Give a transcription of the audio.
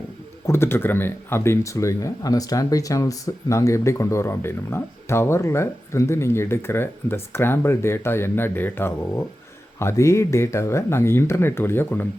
கொடுத்துட்ருக்குறோமே அப்படின்னு சொல்லுவீங்க. ஆனால் ஸ்டாண்ட்பை சேனல்ஸ் நாங்கள் எப்படி கொண்டு வரோம் அப்படின்னோம்னா, டவரில் இருந்து நீங்கள் எடுக்கிற அந்த ஸ்க்ராம்பிள் டேட்டா என்ன டேட்டாவோ அதே டேட்டாவை நாங்கள் இன்டர்நெட் வழியாக கொண்டு வந்து.